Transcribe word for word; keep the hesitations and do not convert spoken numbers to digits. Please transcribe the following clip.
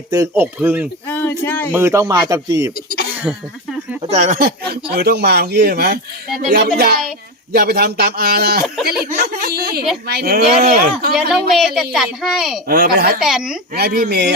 ตึงอกพึง เออใช่ มือต้องมาจับจีบเข้าใจไหมมือต้องมาเมื่อกี้เห็นไหม แต่แต่ อย่า ไม่เป็นไร อย่าอย่าไปทำตามอานะ จริตต้องมีหมายถึง เดี๋ยวเดี๋ยวเดี๋ยวน้องเมย์จะจัดให้ เออไปหา กับป้าแตน ไงพี่เมย์